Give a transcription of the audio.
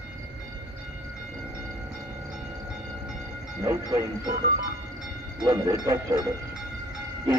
No train service. Limited bus service.